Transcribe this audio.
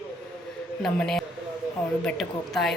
ನಮ್ಮ ಮನೆ ಅವಳು ಬೆಟ್ಟಕ್ಕೆ ಹೋಗ್ತಾ.